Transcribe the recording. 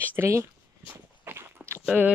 3.